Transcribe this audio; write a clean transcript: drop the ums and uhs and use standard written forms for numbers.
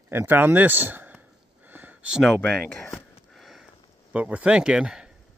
And found this snowbank. But we're thinking.